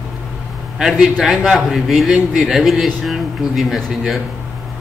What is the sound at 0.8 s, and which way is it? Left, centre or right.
A man's voice, centre.